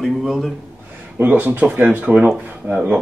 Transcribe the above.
We will do. We've got some tough games coming up. We've got